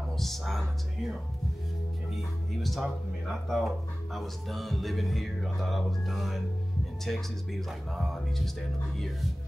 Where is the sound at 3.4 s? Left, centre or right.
Centre.